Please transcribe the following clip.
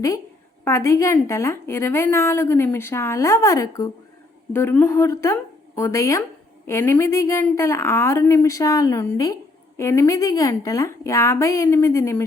10 గంటల 24 నిమిషాల వరకు. దుర్ముహూర్తం ఉదయం 8 గంటల 6 నిమిషాల నుండి 8 గంటల 58 నిమిషాల.